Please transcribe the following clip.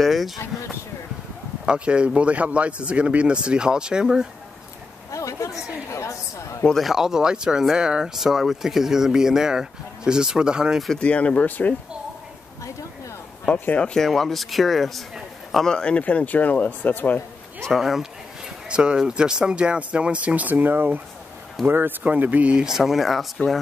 Stage? I'm not sure. Okay, will they have lights? Is it going to be in the City Hall chamber? Oh, I thought it was going to be outside. Well, all the lights are in there, so I would think it's going to be in there. Is this for the 150th anniversary? I don't know. Okay, well, I'm just curious. I'm an independent journalist, that's why. So there's some dance, no one seems to know where it's going to be, so I'm going to ask around.